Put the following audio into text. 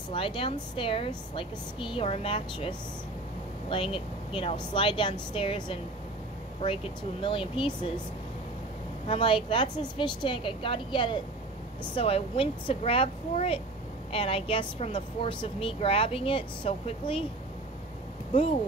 Slide down the stairs like a ski or a mattress, laying it, you know, slide down the stairs and break it to a million pieces. I'm like, that's his fish tank, I gotta get it. So I went to grab for it, and I guess from the force of me grabbing it so quickly, boom!